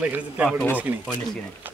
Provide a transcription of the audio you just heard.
त्यहाँबाट निस्किने। हो, निस्किने।